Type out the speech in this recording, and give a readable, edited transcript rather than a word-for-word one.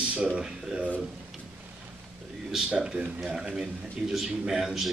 Stepped in, yeah. I mean, he managed the